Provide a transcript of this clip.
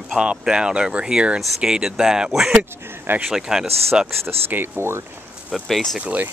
Popped out over here and skated that, which actually kind of sucks to skateboard. But basically,